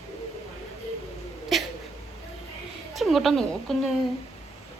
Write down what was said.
ഇങ്ങോട്ടാ നോക്കുന്നേ.